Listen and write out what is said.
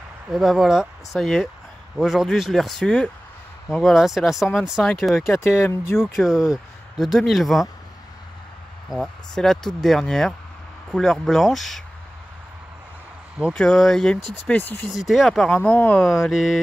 Et ben voilà, ça y est, aujourd'hui je l'ai reçu. Donc voilà, c'est la 125 KTM Duke de 2020. Voilà, c'est la toute dernière, couleur blanche. Donc il y a une petite spécificité, apparemment les